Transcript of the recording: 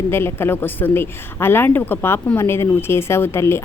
లెక్కలోకి వస్తుంది. అలాంటి ఒక పాపం అనేది నువ్వు చేసావు తల్లి.